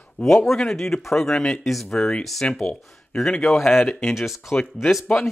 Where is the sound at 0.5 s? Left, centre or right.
Centre.